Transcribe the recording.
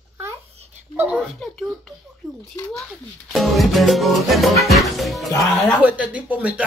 Ay, vamos a la tortuga. Carajo, este tipo me está.